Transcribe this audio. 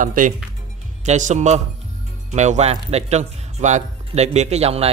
Làm tiền. Dây summer mèo vàng đặc trưng, và đặc biệt cái dòng này.